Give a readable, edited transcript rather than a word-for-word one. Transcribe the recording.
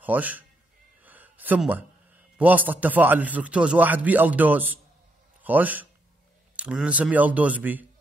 خوش. ثم بواسطة تفاعل الفركتوز 1 B aldose، خوش، نسميه aldose B.